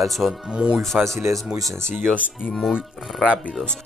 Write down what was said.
Son muy fáciles, muy sencillos y muy rápidos.